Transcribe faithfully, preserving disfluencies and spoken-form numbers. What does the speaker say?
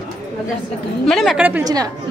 Madam ఎక్కడ పిలిచినా.